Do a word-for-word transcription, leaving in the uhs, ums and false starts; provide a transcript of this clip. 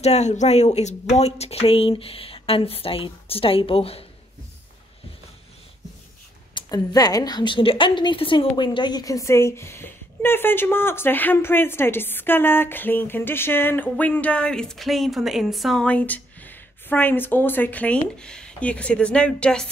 The rail is white, clean and stay stable. And then I'm just gonna do underneath the single window. You can see no furniture marks, no handprints, no discolour, clean condition. Window is clean from the inside. Frame is also clean. You can see there's no dust.